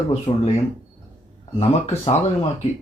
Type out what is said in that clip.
சூழ்நிலையும் நமக்கு சாதகமாக்கி.